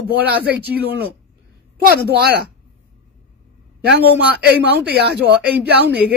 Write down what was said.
ဘော်ဒါစိတ်ကြီးလွန်းလို့ထွက်မသွားတာ။ရန်ကုန်မှာအိမ်ပေါင်း100ကျော်အိမ်ပြောင်းနေခဲ့။